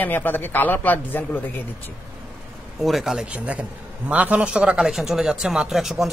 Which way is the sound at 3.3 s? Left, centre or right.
Right.